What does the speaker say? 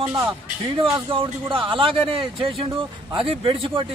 మొన్న శ్రీనివాస్ గౌడ్ది కూడా అలాగనే చేసిండు, అది బెడిసికొట్టి.